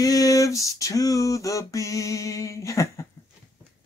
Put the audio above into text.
Gives to the bee.